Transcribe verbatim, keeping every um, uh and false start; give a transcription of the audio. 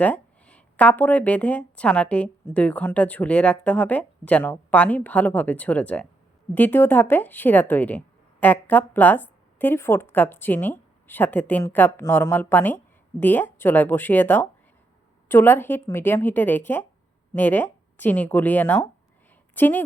যায়। কাপড়ে বেঁধে ছানাটি দুই ঘন্টা ঝুলিয়ে রাখতে হবে যেন পানি ভালোভাবে ঝরে যায়। দ্বিতীয় ধাপে শিরা তৈরি। এক cup plus three fourth cup চিনি, সাথে তিন কাপ নর্মাল পানি দিয়ে চুলায় বসিয়ে দাও। চুলার হিট মিডিয়াম হিটে রেখে নেড়ে চিনি গুলিয়ে নাও। চিনি।